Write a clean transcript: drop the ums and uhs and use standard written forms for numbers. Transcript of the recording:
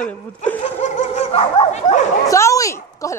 De puta. Zoe, cógela.